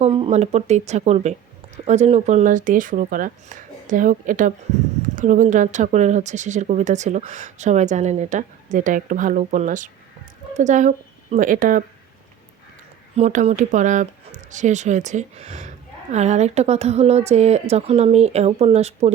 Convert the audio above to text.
মানে পড়তে ইচ্ছা করবে, ওই জন্য উপন্যাস দিয়ে শুরু করা। যাই হোক, এটা রবীন্দ্রনাথ ঠাকুরের হচ্ছে শেষের কবিতা ছিল, সবাই জানেন এটা, যেটা একটু ভালো উপন্যাস। তো যাই হোক, এটা মোটামুটি পড়া শেষ হয়েছে। আর আরেকটা কথা হলো যে যখন আমি উপন্যাস পড়ি।